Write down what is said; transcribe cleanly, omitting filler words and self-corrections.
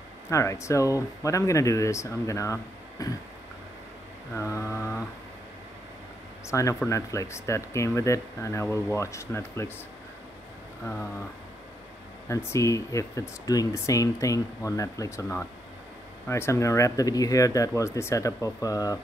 Alright, so what I'm gonna do is I'm gonna sign up for Netflix that came with it, and I will watch Netflix and see if it's doing the same thing on Netflix or not. Alright, so I'm gonna wrap the video here. That was the setup of